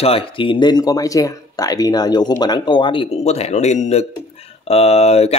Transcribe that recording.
Trời thì nên có mái che, tại vì là nhiều hôm mà nắng to thì cũng có thể nó lên cao.